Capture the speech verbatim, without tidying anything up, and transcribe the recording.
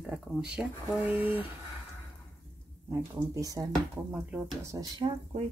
Akong siyakoy. Nag-umpisa na ko magluto sa siyakoy.